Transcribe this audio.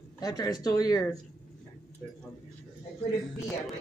After I stole yours. I put a B on my.